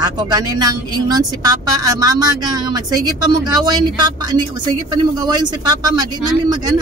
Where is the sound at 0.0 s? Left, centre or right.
Centre.